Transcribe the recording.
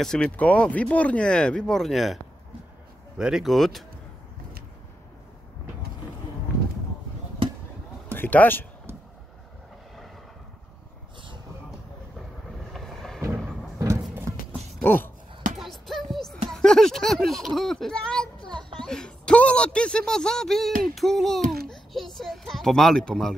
Si Lipko? Výborne, výborne. Very good. Chytáš? Oh. Až tam išlo. Tulo, ty si ma zabil, Tulo. Pomaly, pomaly.